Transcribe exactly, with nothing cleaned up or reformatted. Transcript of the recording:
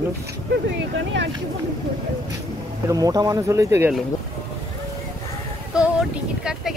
এখানেই আটকে পড়ে। এটা মোটা মানুষ হলেই তো গেল। তো টিকিট কাটতে।